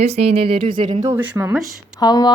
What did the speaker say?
Henüz iğneleri üzerinde oluşmamış. Havva.